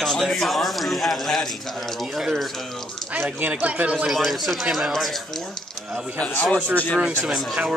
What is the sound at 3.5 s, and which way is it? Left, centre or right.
Speech, right.